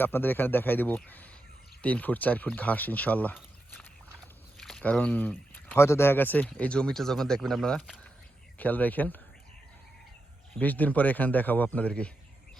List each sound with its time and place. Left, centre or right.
0.0 s a man's voice: left
4.2 s a sound: centre
4.8 s speech: left
5.7 s speech: left
6.6 s speech: centre
8.5 s speech: left
10.6 s a man's voice: left